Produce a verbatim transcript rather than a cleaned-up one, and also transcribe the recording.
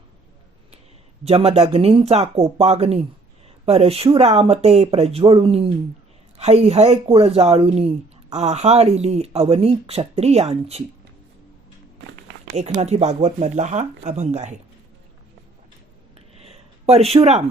जमदग्नींचा कोपाग्नी परशुराम ते प्रज्वळुनी, हैहय कुळ जाळुनी आहाळिली अवनी क्षत्रियांची. एकनाथी भागवतमधला हा अभंग आहे. परशुराम.